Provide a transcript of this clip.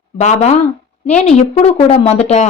బాబా, నేను ఎప్పుడూ కూడా మొదట